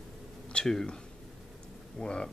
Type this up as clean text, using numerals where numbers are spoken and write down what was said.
to work.